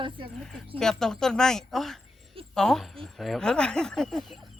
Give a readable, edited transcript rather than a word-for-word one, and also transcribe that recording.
เกือบตกต้นไม้โอ้ยอ๋อ ครับ อะไร